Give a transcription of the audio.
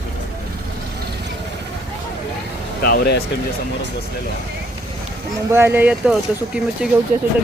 गावरे आईस्क्रीमच्या समोरच बसलेलो आहे. मुंबईला येतो तर सुकी मिरची घेऊची असेल तर.